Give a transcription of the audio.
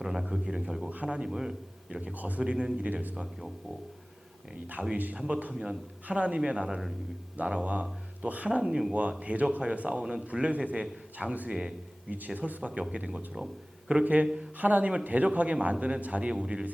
그러나 그 길은 결국 하나님을 이렇게 거스리는 길이 될 수밖에 없고, 이 다윗이 한번 터면 하나님의 나라와 또 하나님과 대적하여 싸우는 블레셋의 장수의 위치에 설 수밖에 없게 된 것처럼 그렇게 하나님을 대적하게 만드는 자리에 우리를